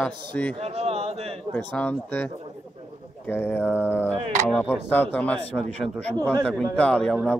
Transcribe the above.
Assi pesante che ha una portata massima di 150 quintali, ha una